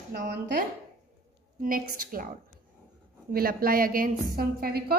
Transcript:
Now on the next cloud, we'll apply again some Fevicol.